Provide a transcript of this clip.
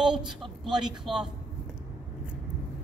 Bolt of bloody cloth.